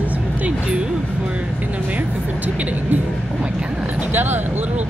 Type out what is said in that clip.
This is what they do for in America for ticketing. Oh my god. You got a literal